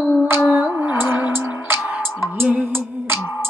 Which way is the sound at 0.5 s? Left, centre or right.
Right.